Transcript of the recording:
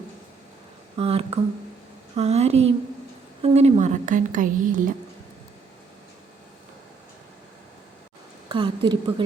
ആർക്കും ആരെയും അങ്ങനെ മറക്കാൻ കഴിയില്ല. കാത്തിരിപ്പുകൾ.